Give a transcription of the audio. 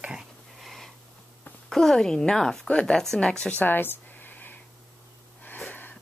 Okay. Good enough. Good. That's an exercise.